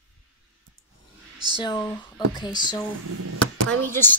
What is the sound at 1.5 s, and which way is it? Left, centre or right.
Speech, centre.